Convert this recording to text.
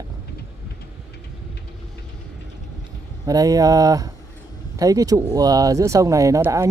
Ở đây thấy cái trụ giữa sông này nó đã.